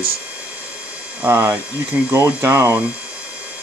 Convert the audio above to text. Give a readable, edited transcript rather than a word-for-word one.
You can go down.